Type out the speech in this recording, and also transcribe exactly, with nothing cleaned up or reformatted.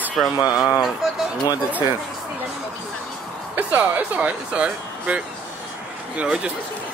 From uh, um, one to ten. It's all right. It's all right. It's all right. But you know, it just.